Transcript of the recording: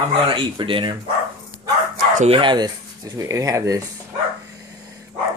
I'm gonna eat for dinner. So we have this.